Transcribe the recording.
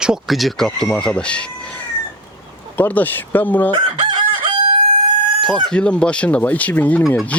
Çok gıcık kaptım arkadaş. Kardeş ben buna tak yılın başında bak 2020'ye.